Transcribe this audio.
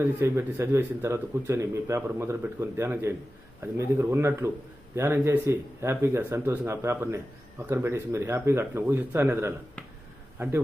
చేయబెట్టి చదివేసిన తర్వాత కూర్చొని మీ పేపర్ మొదలు పెట్టుకొని ధ్యానం చేయండి. అది మీ దగ్గర ఉన్నట్లు ధ్యానం చేసి హ్యాపీగా సంతోషంగా ఆ పేపర్ని పక్కన పెట్టేసి మీరు హ్యాపీగా అట్లా ఊహిస్తా నిద్రాల. అంటే.